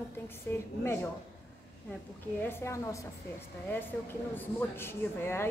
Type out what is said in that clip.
Tem que ser melhor, né? Porque essa é a nossa festa, essa é o que nos motiva, é a